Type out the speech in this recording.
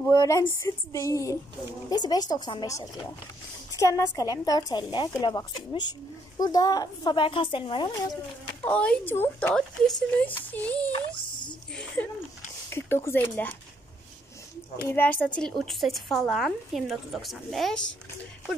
Bu öğrenci seti değil. Neyse, 5.95 yazıyor. Tükenmez kalem 4.50 Globox'muş. Burada Faber-Castell'in var ama yazmıyor. Ay, çok tatlısınız siz. 49.50. Versatil uç seti falan 29.95.